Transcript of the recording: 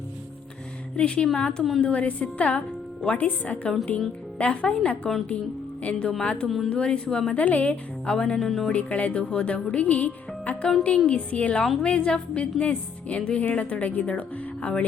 ರಿಷಿ ಮಾತು ಮುಂದುವರಿಸುತ್ತಾ, "What is accounting? Define accounting" ಎಂದು ಮಾತು ಮುಂದುವರಿಸುವ ಮೊದಲೇ ಅವನನ್ನು ನೋಡಿ ಕಳೆದು ಹೋದ ಹುಡುಗಿ, "Accounting is a language of business" ಎಂದು ಹೇಳತೊಡಗಿದಳು. ಅವಳಿಗೆ.